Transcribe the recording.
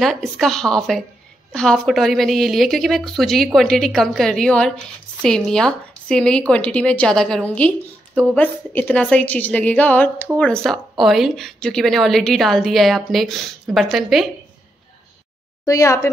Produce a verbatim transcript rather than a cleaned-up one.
ना इसका हाफ है, हाफ कटोरी मैंने ये लिया है क्योंकि मैं सूजी की क्वांटिटी कम कर रही हूँ और सेमिया सेमिया की क्वांटिटी मैं ज़्यादा करूँगी। तो बस इतना सा ही चीज़ लगेगा और थोड़ा सा ऑयल जो कि मैंने ऑलरेडी डाल दिया है अपने बर्तन पे। तो यहाँ पे।